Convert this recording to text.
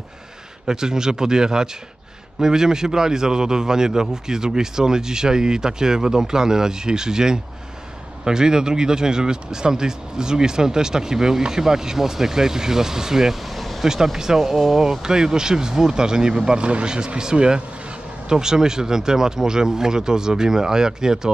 Jak coś muszę podjechać. No i będziemy się brali za rozładowywanie dachówki z drugiej strony dzisiaj i takie będą plany na dzisiejszy dzień. Także idę drugi dociąć, żeby z tamtej, z drugiej strony też taki był i chyba jakiś mocny klej tu się zastosuje. Ktoś tam pisał o kleju do szyb z Wurta, że niby bardzo dobrze się spisuje. To przemyślę ten temat, może to zrobimy, a jak nie, to